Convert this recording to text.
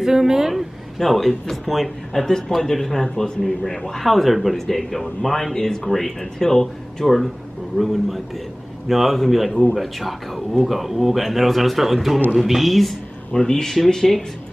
Zoom in? No, at this point, they're just going to have to listen to me ramble. How is everybody's day going? Mine is great until Jordan ruined my bit. You know, I was going to be like, ooga chaka, ooga, ooga, and then I was going to start like doing one of these shimmy shakes.